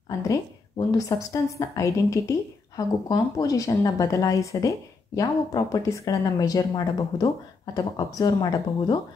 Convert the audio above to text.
ಅಂದರೆ ಒಂದು ಸಬ್ಸ್ಟೆನ್ಸ್ನ ಐಡೆಂಟಿಟಿ ಹಾಗೂ ಕಾಂಪೋಸಿಷನ್ನ ಬದಲಾಯಿಸದೆ ಯಾವ ಪ್ರಾಪರ್ಟೀಸ್ಗಳನ್ನು ಮೆಜರ್ ಮಾಡಬಹುದು ಅಥವಾ ಅಬ್ಸರ್ವ್ ಮಾಡಬಹುದು.